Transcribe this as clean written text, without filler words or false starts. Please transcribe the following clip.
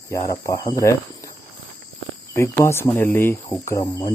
ಯಾರಪ್ಪ ಅಂದರೆ big boss ಮನೆಯಲ್ಲಿ ಉಗ್ರಂ.